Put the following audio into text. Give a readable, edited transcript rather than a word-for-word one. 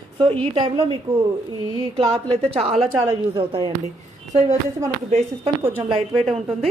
So ఈ టైంలో మీకు ఈ క్లాత్లు అయితే చాలా చాలా యూజ్ అవుతాయండి. సో ఇవి వచ్చేసి మనకు బేసిస్ పని కొంచెం లైట్ వెయిట్ ఉంటుంది.